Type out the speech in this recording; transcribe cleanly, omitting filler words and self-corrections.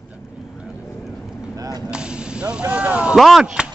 Launch!